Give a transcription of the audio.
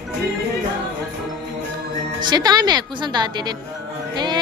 གཞས་བཏང་མེད་ཀུན་བཟང་དང་དེ་དེ།